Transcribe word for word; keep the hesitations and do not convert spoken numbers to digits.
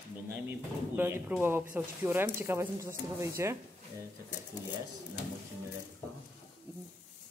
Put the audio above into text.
Bynajmniej próbuję. Będzie próbował, pisał ci piórem. Ciekawa jestem, czy coś z tego wyjdzie. E, czekaj, tu jest. Namoczymy lekko.